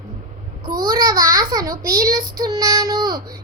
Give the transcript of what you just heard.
కూర వాసను పీలుస్తున్నాను.